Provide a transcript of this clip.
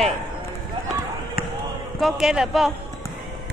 Go get the ball.